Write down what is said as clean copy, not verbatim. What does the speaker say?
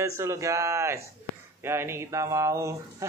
Solo guys. Ya, ini kita mau.